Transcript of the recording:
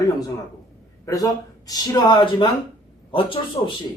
형성하고, 그래서 싫어하지만 어쩔 수 없이.